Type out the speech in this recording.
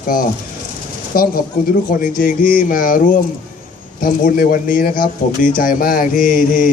ก็ ต้องขอบคุณทุกๆคนจริงๆที่มาร่วม ทำบุญในวันนี้นะครับ ผมดีใจมากที่